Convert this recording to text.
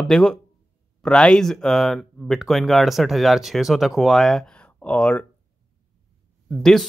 अब देखो price bitcoin का 68,600 तक हुआ है और दिस।